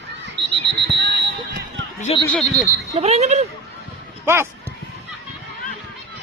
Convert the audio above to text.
Біжи, біжи, біжи. Набирай, набирай. Пас!